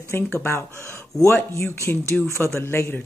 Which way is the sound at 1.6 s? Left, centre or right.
Left.